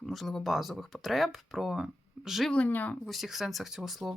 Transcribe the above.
можливо, базових потреб, про живлення в усіх сенсах цього слова.